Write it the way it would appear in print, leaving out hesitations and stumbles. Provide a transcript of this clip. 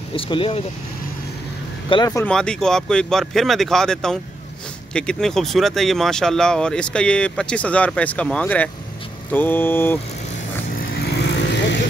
इसको ले आओ इधर। कलरफुल मादी को आपको एक बार फिर मैं दिखा देता हूँ कि कितनी खूबसूरत है ये माशाल्लाह। और इसका ये 25,000 रुपये इसका मांग रहा है। तो।